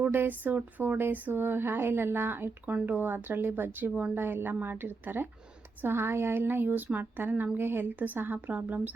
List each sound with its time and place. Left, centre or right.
0.1 s speech: right